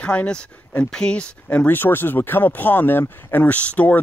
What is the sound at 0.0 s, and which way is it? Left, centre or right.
Speech, left.